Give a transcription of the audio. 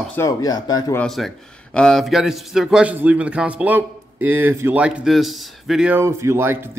So yeah, back to what I was saying. If you got any specific questions, leave them in the comments below. If you liked this video, if you liked